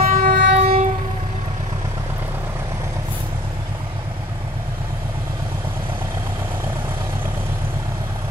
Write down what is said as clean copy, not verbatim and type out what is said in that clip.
(no speech)